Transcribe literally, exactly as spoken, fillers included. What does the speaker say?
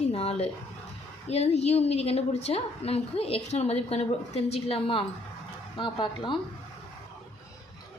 நாலு. இதில் வந்து ஈவு மீதி கண்டுபிடிச்சா நமக்கு எக்ஸ்னோட மதிப்பு கண்டுபி தெரிஞ்சுக்கலாமா? வாங்க பார்க்கலாம்.